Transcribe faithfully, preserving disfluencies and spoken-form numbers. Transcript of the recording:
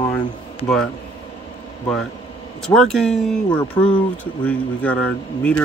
On, but but it's working. We're approved. We, we got our meter.